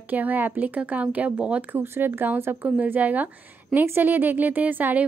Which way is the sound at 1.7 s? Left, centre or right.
Right.